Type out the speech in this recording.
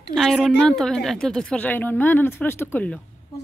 ايرون مان. طبعا انت بدك تتفرج ايرون مان، أنا تفرجته كله.